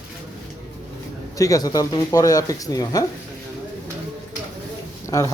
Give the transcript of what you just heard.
ঠিক আছে, তাহলে তুমি পরে অ্যাপেক্স নিও, হ্যাঁ। আর।